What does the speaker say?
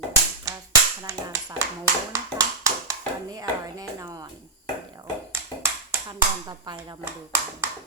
ก็พนักงานสับหมูนะคะ วันนี้อร่อยแน่นอน เดี๋ยว ขั้นตอนต่อไปเรามาดูกัน